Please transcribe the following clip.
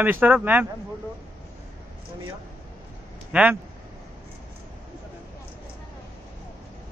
इस तरफ ma'am, ma'am.